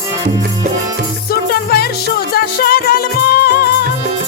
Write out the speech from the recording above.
সুটন ভাইয়র সোজা সরল মন,